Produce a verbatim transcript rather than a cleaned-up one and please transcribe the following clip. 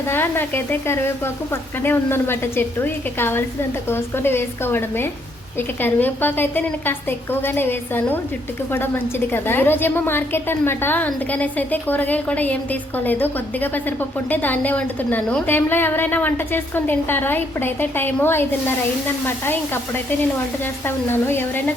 కదా, నాకైతే కరివేపాకు పక్కనే ఉందన్నమాట చెట్టు. ఇక కావాల్సినంత కోసుకొని వేసుకోవడమే. ఇక కరివేపాకు అయితే నేను కాస్త ఎక్కువగానే వేసాను, జుట్టుకి కూడా మంచిది కదా. ఈ రోజేమో మార్కెట్ అనమాట, అందుకనేసి అయితే కూరగాయలు కూడా ఏం తీసుకోలేదు. కొద్దిగా పెసరపప్పు ఉంటే దాన్నే వండుతున్నాను. ఈ టైంలో ఎవరైనా వంట చేసుకొని తింటారా? ఇప్పుడైతే టైము ఐదున్నర అయిందనమాట. ఇంకప్పుడైతే నేను వంట చేస్తా ఉన్నాను. ఎవరైనా.